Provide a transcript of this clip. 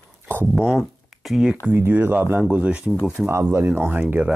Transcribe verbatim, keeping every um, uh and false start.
خب ما توی یک ویدیوی قبلا گذاشتیم، گفتیم اولین آهنگ.